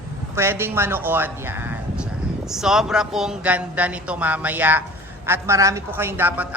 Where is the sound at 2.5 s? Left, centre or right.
Centre.